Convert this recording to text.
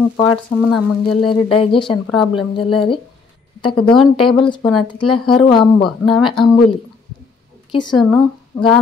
Pot समना म्हूण जाल्यार digestion problem जाल्यार ताका 2 टेबल स्पुना तितले हरवो आंबो नावे आंबोली किसून.